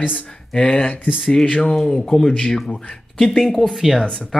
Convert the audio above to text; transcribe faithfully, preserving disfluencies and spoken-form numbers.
É, que sejam, como eu digo, que tem confiança, tá?